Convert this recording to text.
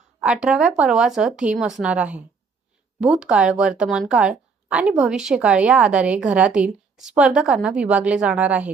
18व्या पर्वाचं थीम असणार आहे. भूतकाळ, वर्तमानकाळ आणि भविष्यकाळ या आधारे घरातील स्पर्धकांना विभागले जाणार आहे.